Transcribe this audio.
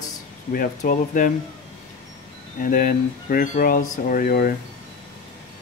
We have 12 of them, and then peripherals or your